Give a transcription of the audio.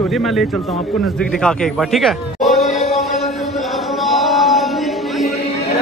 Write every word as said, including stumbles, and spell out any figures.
मैं ले चलता हूँ आपको नजदीक दिखा के एक बार, ठीक है।